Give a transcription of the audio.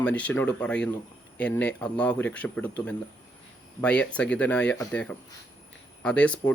മനുഷ്യനോട് പറയുന്നു, എന്നെ അള്ളാഹു രക്ഷപ്പെടുത്തുമെന്ന്. ഭയചകിതനായ അദ്ദേഹം അതേ.